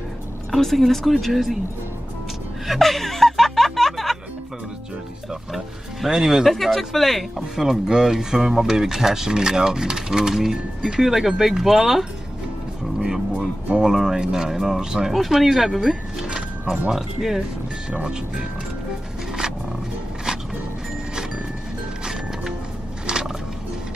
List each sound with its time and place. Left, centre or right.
0.5 s speech: centre
2.6 s music: centre
6.0 s speech: centre
6.4 s speech: centre
7.5 s speech: centre
13.7 s speech: right; by 16.0 s centre
16.2 s music: centre
16.9 s speech: centre
18.0 s speech: right
23.0 s music: centre